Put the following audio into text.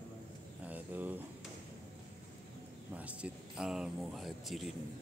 Nah, itu Masjid Al-Muhajirin.